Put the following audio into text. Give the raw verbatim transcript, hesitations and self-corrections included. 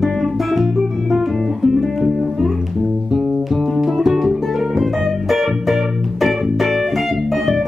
(no speech)